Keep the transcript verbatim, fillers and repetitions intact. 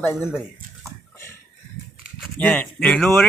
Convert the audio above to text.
Bari. Eh,